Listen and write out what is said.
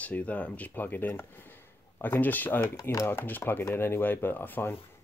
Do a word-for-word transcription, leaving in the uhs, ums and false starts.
To that and just plug it in. I can just, I, you know, I can just plug it in anyway, but I find